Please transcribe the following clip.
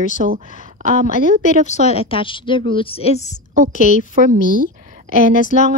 So a little bit of soil attached to the roots is okay for me, and as long